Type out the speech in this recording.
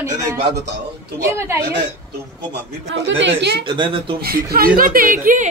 नहीं, एक बात बताओ, तुम ये बताइए। नहीं, तुमको मम्मी हमको देखिए। नहीं, तुम सीख लिए हमको देखिए।